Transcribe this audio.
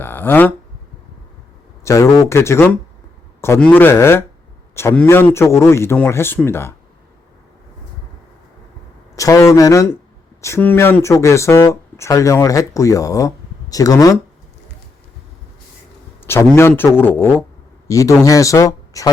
자, 이렇게 지금 건물의 전면 쪽으로 이동을 했습니다. 처음에는 측면 쪽에서 촬영을 했고요. 지금은 전면 쪽으로 이동해서